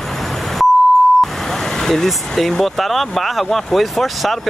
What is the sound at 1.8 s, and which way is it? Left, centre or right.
Speech, centre.